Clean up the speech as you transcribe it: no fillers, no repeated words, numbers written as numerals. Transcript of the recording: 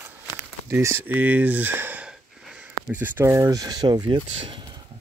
This is with the stars Soviets.